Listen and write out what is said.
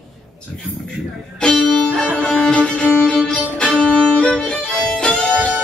It's actually not true.